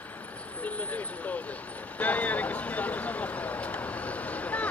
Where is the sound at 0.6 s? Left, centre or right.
Left.